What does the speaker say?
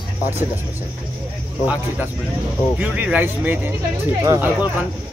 8 से 10%। 8 से 10%। Purely rice made है। ठीक, ठीक। अल्कोहल।